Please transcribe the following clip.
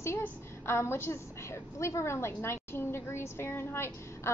Celsius, which is, I believe, around like 19 degrees Fahrenheit.